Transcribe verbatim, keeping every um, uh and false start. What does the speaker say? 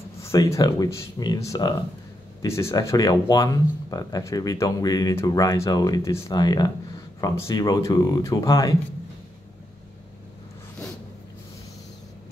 Theta, which means uh, this is actually a one, but actually we don't really need to write, so it is like uh, from zero to two pi.